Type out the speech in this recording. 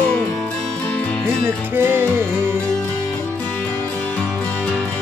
In a cage.